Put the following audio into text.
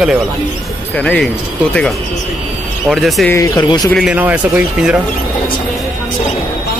गले वाला है ना ये तोते का। और जैसे खरगोशों के लिए लेना हो ऐसा कोई पिंजरा?